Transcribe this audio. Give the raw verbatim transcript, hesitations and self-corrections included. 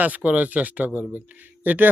কাজ করার চেষ্টা করবেন। এটা।